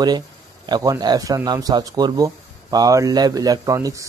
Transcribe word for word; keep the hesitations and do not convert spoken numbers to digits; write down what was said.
করে এখন অ্যাপসটার নাম সার্চ করব, পাওয়ার ল্যাব ইলেকট্রনিক্স।